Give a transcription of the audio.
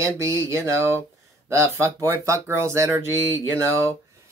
Can be, you know, the fuck boy, fuck girls energy, you know.